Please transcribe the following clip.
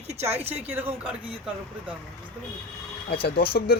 কি চাইছে, কিরকম কার কি, তার উপরে দাম হয়, বুঝতে পারলেন? আচ্ছা, দর্শকদের।